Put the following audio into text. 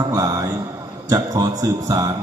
ทั้งหลายจะขอสืบสาน